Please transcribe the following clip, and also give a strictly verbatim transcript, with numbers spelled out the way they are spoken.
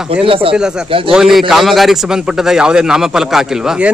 ಏನು ಕೊಟ್ಟಿಲ್ಲ ಸರ್. ಹೋಗ್ಲಿ, ಕಾಮಗಾರಿಗೆ ಸಂಬಂಧಪಟ್ಟದ ಯಾವುದೇ ನಾಮಫಲಕ ಹಾಕಿಲ್ವಾ?